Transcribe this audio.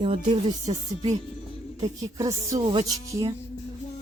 І от дивлюся собі такі кросовочки.